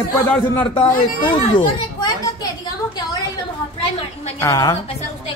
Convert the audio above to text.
Después darse una hartada de todo. Yo recuerdo que digamos que ahora íbamos a Primark y mañana vamos a empezar usted.